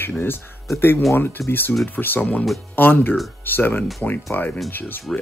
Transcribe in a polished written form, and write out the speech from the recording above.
Is that they want it to be suited for someone with under 7.5 inches wrist.